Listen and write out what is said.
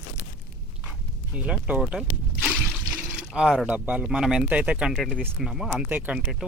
ఇలా టోటల్ 6 డబ్బాలు. మనం ఎంతైతే కంటెంట్ తీసుకున్నామో అంతే కంటెంట్.